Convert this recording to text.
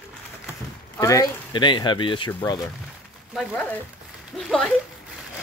It ain't heavy, it's your brother. My brother? What?